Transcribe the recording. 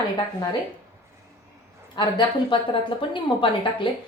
पाणी टाकणार आहे. अर्ध्या फुलपात्रातलं पण निम्म पाणी टाकले.